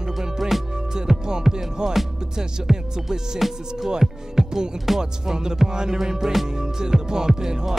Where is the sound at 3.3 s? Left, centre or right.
Centre.